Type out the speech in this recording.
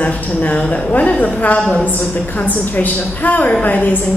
Enough to know that one of the problems with the concentration of power by these